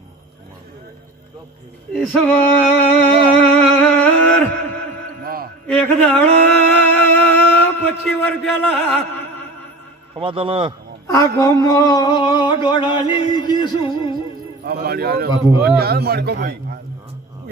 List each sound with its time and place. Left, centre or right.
2.0 s music: centre
5.2 s music: right
5.7 s speech: centre
7.0 s music: centre
7.8 s a man's voice: centre
10.1 s a man's voice: centre
11.1 s speech: centre
12.6 s music: centre
14.6 s a man's voice: right